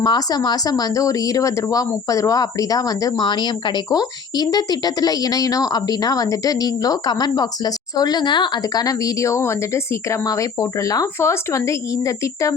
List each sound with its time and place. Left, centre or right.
0.0 s a woman's voice: left
3.2 s a woman's voice: left